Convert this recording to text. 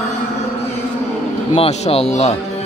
MashaAllah.